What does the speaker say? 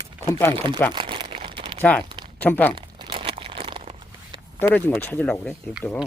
건빵, 건빵. 자, 전빵. 떨어진 걸 찾으려고 그래. 또.